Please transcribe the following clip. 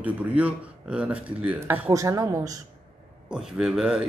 Το Υπουργείο Ναυτιλίας. Αρκούσαν όμως; Όχι βέβαια.